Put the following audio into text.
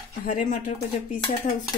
हरे मटर को जो पीसा था उसको।